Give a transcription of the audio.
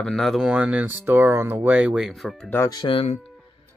Have another one in store on the way, waiting for production.